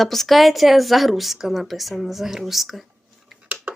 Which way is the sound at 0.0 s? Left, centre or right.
Centre.